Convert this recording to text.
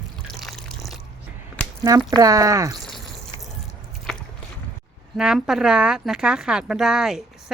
น้ำปลา น้ำปลาร้านะคะ ขาดไม่ได้